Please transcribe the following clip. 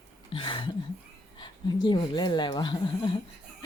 เมื่อกี้ผมเล่นอะไรวะ